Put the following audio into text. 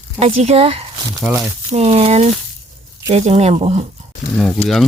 ไอจิกะ ขาอะไร แมนเจ๊จึงแหนมบ่ หมวกเหลือง